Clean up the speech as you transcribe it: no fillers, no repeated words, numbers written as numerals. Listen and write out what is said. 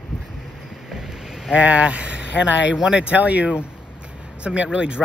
And I want to tell you something that really